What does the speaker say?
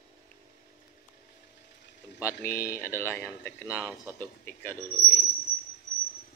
Tempat ni adalah yang terkenal suatu ketika dulu, geng.